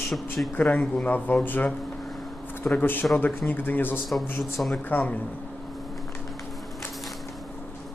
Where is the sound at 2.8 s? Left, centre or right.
Left.